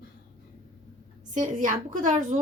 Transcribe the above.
Yani bu kadar zor.